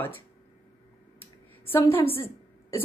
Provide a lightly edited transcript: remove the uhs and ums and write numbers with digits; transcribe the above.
Sometimes.